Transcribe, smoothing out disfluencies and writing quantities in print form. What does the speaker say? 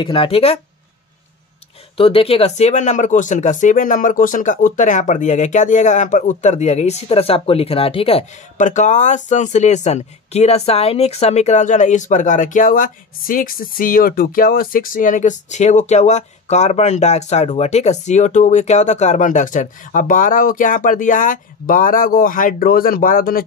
लिखना है, ठीक है। तो देखिएगा 7 नंबर क्वेश्चन का, 7 नंबर क्वेश्चन का उत्तर यहाँ पर दिया गया। क्या दिया गया यहाँ पर? उत्तर दिया गया। इसी तरह से आपको लिखना है, ठीक है। प्रकाश संश्लेषण की रासायनिक समीकरण जो है इस प्रकार है। क्या हुआ? 6 CO2, क्या हुआ? 6 यानी कि 6 को क्या हुआ? कार्बन डाइऑक्साइड हुआ, ठीक है। CO2 क्या होता है? Carbon dioxide. अब 12 को क्या यहाँ पर दिया है? 12 गो हाइड्रोजन, 12 दूने।